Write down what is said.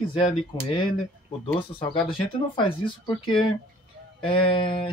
Quiser ali com ele, o doce, o salgado. A gente não faz isso porque a